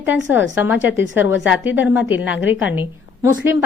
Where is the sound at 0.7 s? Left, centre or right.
Left.